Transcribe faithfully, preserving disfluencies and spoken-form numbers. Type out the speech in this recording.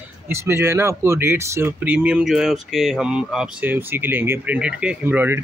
इसमें जो है ना आपको रेट्स प्रीमियम जो है उसके हम आपसे उसी के लेंगे, प्रिंटेड के, एम्ब्रॉयडर्ड।